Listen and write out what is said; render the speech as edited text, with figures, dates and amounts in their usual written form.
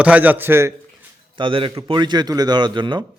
কোথায় যাচ্ছে তাদের একটু পরিচয় তুলে ধরার জন্য।